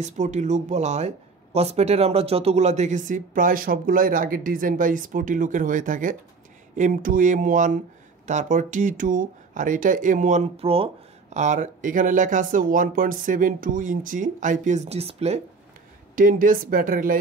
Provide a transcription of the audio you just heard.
Sporty look বলা হয়। কসপেটের আমরা যতগুলো দেখেছি প্রায় সবগুলাই রাগের ডিজাইন বা স্পোর্টি লুকের হয়ে থাকে। M2, M1, তারপর T2, আর এটা M1 Pro। আর এখানে লেখা আছে 1.72 ইঞ্চি IPS display, 10 days battery life।